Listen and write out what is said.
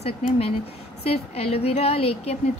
सकते हैं। मैंने सिर्फ एलोवेरा लेके अपने।